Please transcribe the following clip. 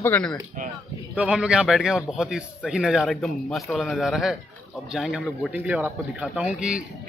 पकड़ने में। तो अब हम लोग यहाँ बैठ गए और बहुत ही सही नज़ारा, एकदम मस्त वाला नज़ारा है। अब जाएंगे हम लोग बोटिंग के लिए और आपको दिखाता हूँ कि।